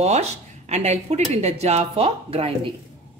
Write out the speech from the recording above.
Wash and I'll put it in the jar for grinding.